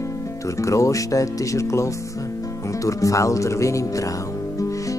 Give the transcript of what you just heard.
Durch Großstädte ist er gelaufen und durch die Felder wie im Traum.